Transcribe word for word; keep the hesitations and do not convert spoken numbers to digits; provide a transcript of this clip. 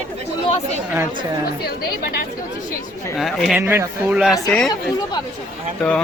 ফুলও আছে। আচ্ছা। সেল দেই, বাট আজকে হচ্ছে শেষ। হ্যান্ডমেড ফুল আছে। ফুলও পাবে সবাই। তো।